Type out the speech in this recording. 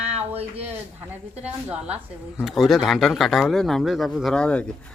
ওই যে ধানের ভিতরে এখন জল আছে, ওইটা ধান টান কাটা হলে নামলে তারপরে ধরা হবে আর কি।